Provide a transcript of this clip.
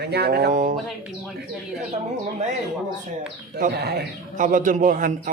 ยากนะครับ บ่ทันกินมวยคดีใด ตำหุ่งน้ำไหนมันแซ่บ เอาว่าจนบ่หันเอ